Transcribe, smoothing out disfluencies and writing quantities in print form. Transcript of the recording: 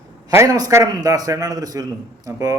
Hi നമസ്കാരം, ദാസേനാണ് തൃശ്ശൂരിൽ നിന്ന്. അപ്പോൾ